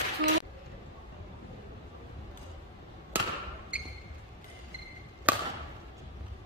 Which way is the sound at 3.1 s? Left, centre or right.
Centre.